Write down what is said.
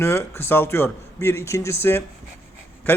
Kısaltıyor. Bir ikincisi.